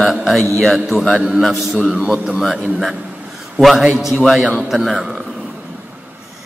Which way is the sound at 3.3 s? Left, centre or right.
Centre.